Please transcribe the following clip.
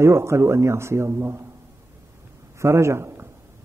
يعقل أن يعصي الله. فرجع.